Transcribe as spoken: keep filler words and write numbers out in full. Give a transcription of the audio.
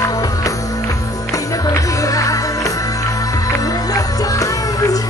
You never realize when love dies.